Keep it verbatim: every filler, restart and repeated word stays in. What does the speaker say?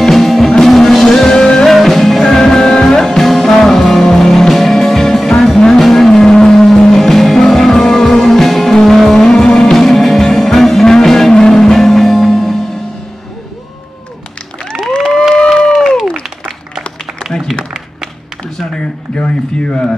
I never knew. Oh, I never knew. Oh, oh, I never knew. Thank you. We're just undergoing a few uh,